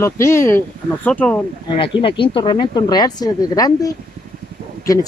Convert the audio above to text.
Nosotros aquí en la Quinto realmente un realce de grande que.